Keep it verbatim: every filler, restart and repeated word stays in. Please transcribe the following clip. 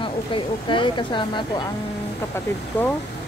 Ukay-ukay, kasama ko ang kapatid ko.